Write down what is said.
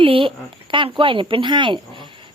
หลีก้านกล้วยเนี่ยเป็นไห้